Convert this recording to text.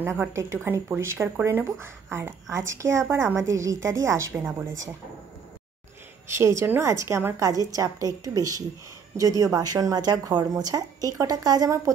রান্নাঘরটা একটুখানি পরিষ্কার করে নেব। আর আজকে আবার আমাদের রীতাদি আসবে না বলেছে, সেই জন্য আজকে আমার কাজের চাপটা একটু বেশি। যদিও বাসন মাজা, ঘর মোছা এই কটা কাজ আমার।